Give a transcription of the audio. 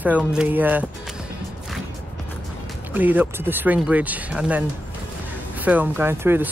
Film the lead up to the swing bridge and then film going through the